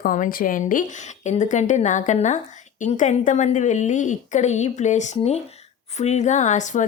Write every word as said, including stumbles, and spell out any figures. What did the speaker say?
Comment చేయండి. ఎందుకంటే నాకన్నా ఇంకా ఎంతమంది వెళ్ళి ఇక్కడ ఈ ప్లేస్ని ఫుల్గా ఆస్వాది.